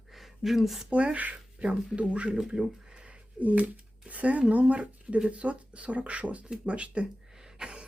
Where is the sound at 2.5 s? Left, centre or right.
Centre.